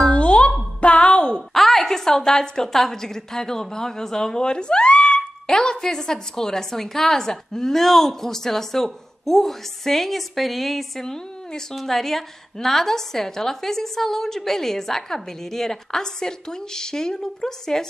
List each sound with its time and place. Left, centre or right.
0.0 s music: left
1.5 s a woman's voice: centre